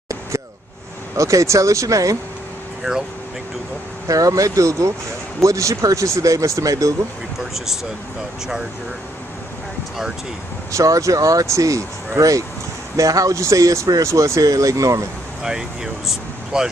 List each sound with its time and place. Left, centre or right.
1.1 s speech: right
4.1 s speech: right
7.3 s speech: centre
10.8 s speech: right
14.0 s speech: right
15.4 s speech: centre